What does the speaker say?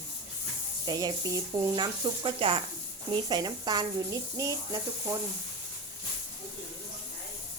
แต่ยายปีปรุงน้ำซุปก็จะมีใส่น้ำตาลอยู่นิดๆนะทุกคน